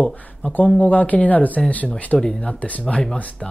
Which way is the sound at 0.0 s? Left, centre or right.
Left.